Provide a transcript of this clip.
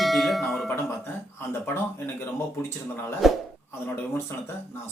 நான் ஒரு படம் பார்த்தேன். அந்த படம் எனக்கு ரொம்ப பிடிச்சிருந்தனால அதனோட விமர்சனத்தை நான்.